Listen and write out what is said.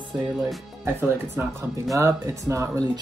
Say like, I feel like it's not clumping up. It's not really